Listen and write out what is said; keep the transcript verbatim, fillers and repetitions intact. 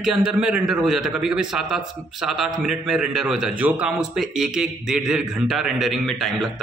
के अंदर में रेंडर हो जाता है, कभी कभी सात आठ सात आठ मिनट में रेंडर हो जाता है। जो काम उस पर एक एक डेढ़ डेढ़ घंटा रेंडरिंग में टाइम लगता।